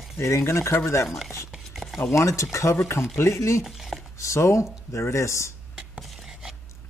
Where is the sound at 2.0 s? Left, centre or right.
Left.